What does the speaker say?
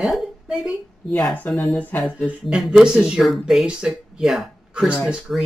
maybe? Yes, and then this has this. And this is your basic, yeah, Christmas green.